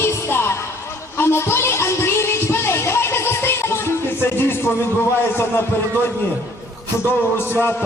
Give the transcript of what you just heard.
Міста Анатолій Андрійович Белей. Давайте зустрінемо. Оскільки це дійство відбувається напередодні чудового свята.